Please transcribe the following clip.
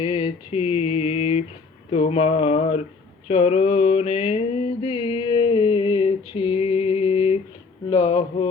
তোমার চরণে দিয়েছি। লহ।